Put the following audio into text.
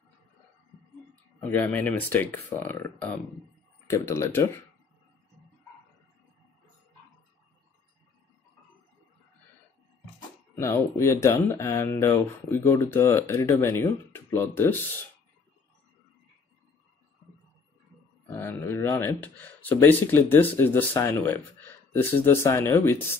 Okay, I made a mistake for capital letter. Now we are done, and we go to the editor menu to plot this, and we run it. So basically this is the sine wave. This is the sine wave. It's